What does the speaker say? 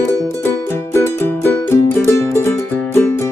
(no speech)